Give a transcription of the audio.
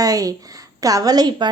கவலைப்பட.